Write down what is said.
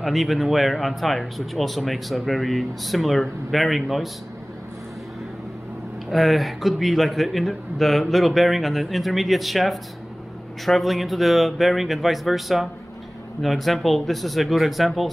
Uneven wear on tires, which also makes a very similar bearing noise. Could be like the little bearing on the intermediate shaft traveling into the bearing and vice versa. You know, example, this is a good example.